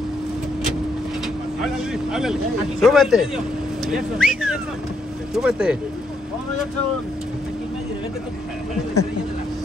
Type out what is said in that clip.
Háblale, háblale. Súbete. Jackson, vete, Jackson. Súbete. Vámonos, Jackson. Aquí en medio, vete tú.